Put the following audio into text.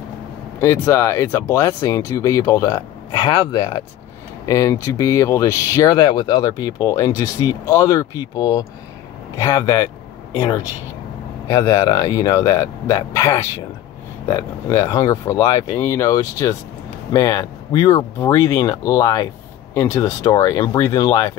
It's a blessing to be able to have that and to be able to share that with other people and to see other people have that energy, have that, you know, that passion, that hunger for life. And, you know, it's just, man, we were breathing life into the story and breathing life.